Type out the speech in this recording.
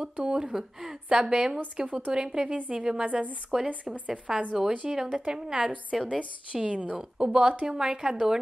Futuro. Sabemos que o futuro é imprevisível, mas as escolhas que você faz hoje irão determinar o seu destino. O bottom e o marcador.